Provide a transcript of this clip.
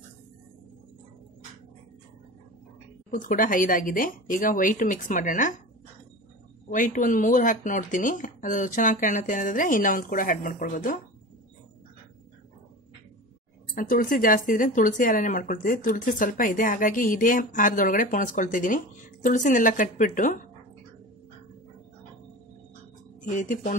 ಕೂಡ ಐದಾಗಿದೆ. ಈಗ white mix ಮಾಡೋಣ. ವೈಟ್ ಒಂದು 3 ಹಾಕಿ ನೋಡ್ತೀನಿ, ಅದು ಚೆನ್ನಾಗಿ ಕಾಣುತ್ತೆ ಅನ್ನೋದಾದರೆ ಇನ್ನೂ ಒಂದು ಕೂಡ ಆ್ಯಡ್ ಮಾಡ್ಕೊಳ್ಬೋದು. ತುಳಸಿ ಜಾಸ್ತಿ ಇದ್ದರೆ ತುಳಸಿ ಹಾರನೇ ಮಾಡ್ಕೊಳ್ತಿದ್ದೀನಿ. ತುಳಸಿ ಸ್ವಲ್ಪ ಇದೆ, ಹಾಗಾಗಿ ಇದೇ ಹಾರದೊಳಗಡೆ ಪೋಣಿಸ್ಕೊಳ್ತಿದ್ದೀನಿ. ತುಳಸಿನೆಲ್ಲ ಕಟ್ಬಿಟ್ಟು ಈ ರೀತಿ.